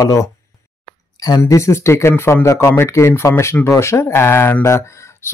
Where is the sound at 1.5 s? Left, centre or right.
Left.